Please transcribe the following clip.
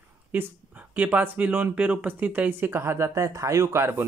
इसके पास भी lone pair उपस्थित है, इसे कहा जाता है थायोकार्बोनिल।